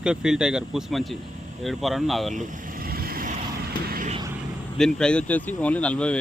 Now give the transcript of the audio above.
Field tiger Kusumanchi 7 పరను నాగళ్ళు. దీని price వచ్చేసి ఓన్లీ 40,000.